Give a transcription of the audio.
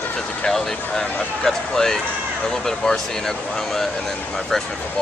The physicality. I've got to play a little bit of varsity in Oklahoma, and then my freshman football.